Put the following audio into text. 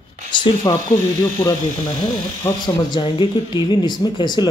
सिर्फ आपको वीडियो पूरा देखना है और आप समझ जाएंगे कि टीवी इसमें कैसे।